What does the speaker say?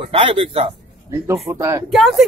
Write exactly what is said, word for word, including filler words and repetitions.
काय बेग साहब? नहीं, दुख होता है। ज्ञान सिंह।